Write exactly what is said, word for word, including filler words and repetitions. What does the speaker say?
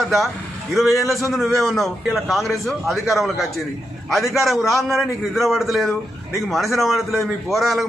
ఇరవై ఏళ్ళ సుందు నువ్వే ఉన్నావు. ఇలా కాంగ్రెస్ అధికారంలోకి వచ్చింది. అధికారం రాగానే నీకు నిద్ర పడతలేదు, నీకు మనసున పడతలేదు, మీ పోరాలకు.